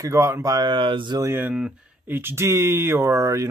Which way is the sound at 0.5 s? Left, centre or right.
Right.